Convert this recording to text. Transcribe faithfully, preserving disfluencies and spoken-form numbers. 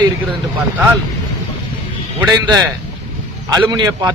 இருக்கிறது என்று பார்த்தால், உடைந்த அலுமினிய.